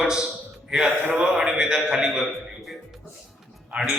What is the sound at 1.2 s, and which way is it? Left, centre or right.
A man's voice, centre.